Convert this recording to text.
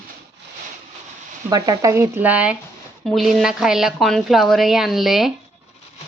बटाटा घेतलाय. मुलींना खायला कॉर्नफ्लॉवरही आणले.